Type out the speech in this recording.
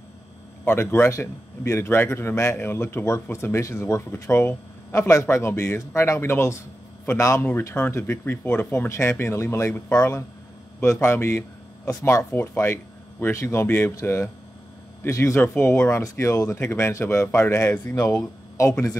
Or the aggression and be able to drag her to the mat and look to work for submissions and work for control. I feel like it's probably going to be. It's probably not going to be the most phenomenal return to victory for the former champion, Ilima-Lei Macfarlane, but it's probably going to be a smart fought fight where she's going to be able to just use her forward round of skills and take advantage of a fighter that has, you know, openings.